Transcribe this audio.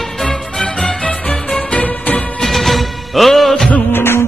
ಓ.